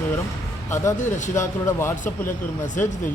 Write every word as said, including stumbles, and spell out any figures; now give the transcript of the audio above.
വിവരം അതത് രക്ഷിതാക്കളുടെ വാട്സപ്പിലേക്ക് ഒരു മെസ്സേജ്.